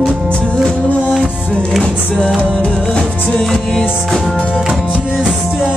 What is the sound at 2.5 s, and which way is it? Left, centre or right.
Music, left.